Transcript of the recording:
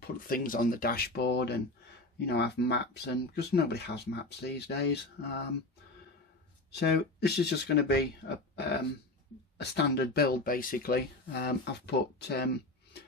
Put things on the dashboard and, you know, have maps, and because nobody has maps these days. So this is just going to be a standard build basically. I've put